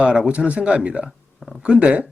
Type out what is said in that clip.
저는 생각합니다. 근데